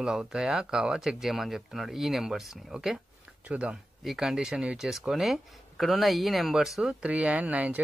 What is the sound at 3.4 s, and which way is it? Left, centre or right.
Speech, centre.